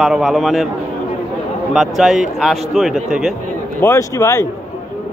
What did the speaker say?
আরো ভালো মানের বাচ্চাই আসতো এটার থেকে। বয়স কি ভাই?